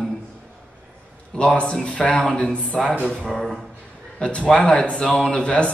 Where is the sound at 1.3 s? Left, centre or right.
Left.